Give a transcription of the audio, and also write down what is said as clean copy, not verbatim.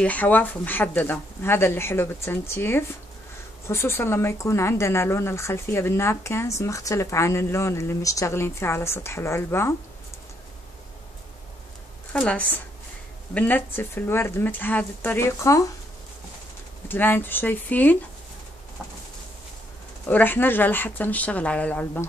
حواف محددة. هذا اللي حلو بالتنتيف، خصوصا لما يكون عندنا لون الخلفية بال napkins مختلف عن اللون اللي مشتغلين فيه على سطح العلبة. خلاص بنتف الورد مثل هذه الطريقة مثل ما أنتم شايفين، وراح نرجع لحتى نشتغل على العلبة.